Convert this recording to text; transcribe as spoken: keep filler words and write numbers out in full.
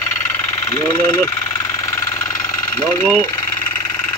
ल ल ल लगो।